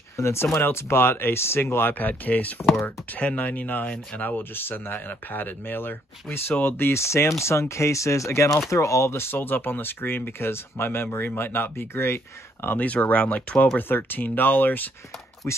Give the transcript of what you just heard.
And then someone else bought a single iPad case for $10.99, and I will just send that in a padded mailer. We sold these Samsung cases. Again, I'll throw all of the solds up on the screen because my memory might not be great. These were around like $12 or $13. We